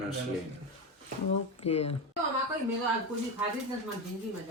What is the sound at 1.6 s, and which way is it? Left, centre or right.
Speech, centre.